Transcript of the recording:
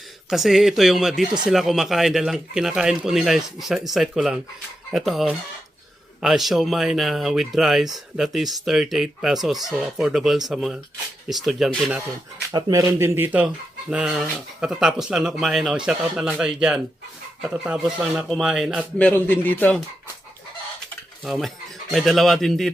Kasi ito yung dito sila kumakain dahil ang kinakain po nila, site ko lang. Ito oh, siomai na with rice, that is 38 pesos. So affordable sa mga estudyante natin. At meron din dito na katatapos lang na kumain. Oh, shout out na lang kayo dyan. Katatapos lang na kumain. At meron din dito. Oh, may dalawa din dito.